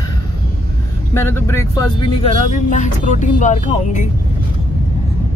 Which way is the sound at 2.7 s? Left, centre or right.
Left.